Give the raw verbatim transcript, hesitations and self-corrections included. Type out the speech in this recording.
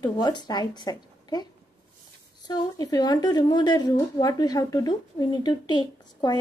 Towards right side. Okay. So if we want to remove the root, what we have to do? We need to take square.